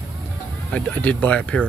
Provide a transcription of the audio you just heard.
I did buy a pair